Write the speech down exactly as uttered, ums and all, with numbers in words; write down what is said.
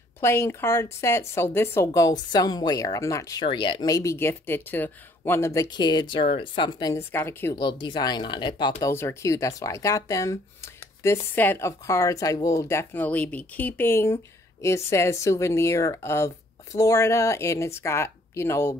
playing card set. So this will go somewhere. I'm not sure yet. Maybe gift it to one of the kids or something. It's got a cute little design on it. I thought those were cute. That's why I got them. This set of cards I will definitely be keeping. It says Souvenir of Florida, and it's got, you know,